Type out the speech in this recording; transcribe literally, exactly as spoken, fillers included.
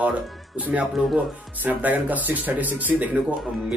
और उसमें आप लोगों को स्नैपड्रैगन का six thirty six ही देखने को।